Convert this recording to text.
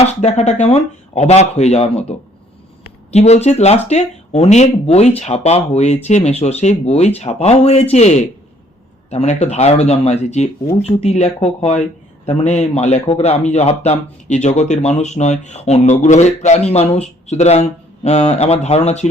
দেখাটা কেমন অবাক হয়ে যাওয়ার মতো। কি বলছে লাস্টে? অনেক বই ছাপা হয়েছে মেশো, সেই বই ছাপাও হয়েছে। তার মানে একটা ধারণা জন্মাইছে যে ও যদি লেখক হয়, তার মানে লেখকরা, আমি যা ভাবতাম এই জগতের মানুষ নয়, অন্য গ্রহের প্রাণী মানুষ, সুতরাং আমার ধারণা ছিল।